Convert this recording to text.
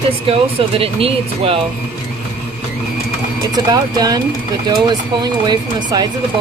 This go so that it kneads well. It's about done. The dough is pulling away from the sides of the bowl.